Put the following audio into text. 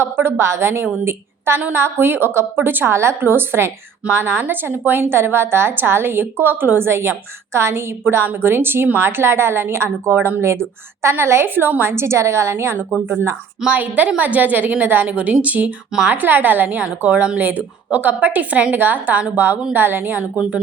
ఒకప్పుడు బాగానే ఉంది. తను నాకు ఒకప్పుడు చాలా క్లోజ్ ఫ్రెండ్. మా నాన్న చనిపోయిన తర్వాత చాలా ఎక్కువ క్లోజ్ అయ్యాం. కానీ ఇప్పుడు ఆమె గురించి మాట్లాడాలని అనుకోవడం లేదు. తన లైఫ్లో మంచి జరగాలని అనుకుంటున్నా. మా ఇద్దరి మధ్య జరిగిన దాని గురించి మాట్లాడాలని అనుకోవడం లేదు. ఒకప్పటి ఫ్రెండ్గా తాను బాగుండాలని అనుకుంటున్నా.